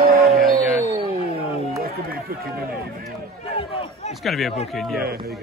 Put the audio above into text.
Yeah. Oh, that could be a booking, isn't it? It's going to be a booking, yeah.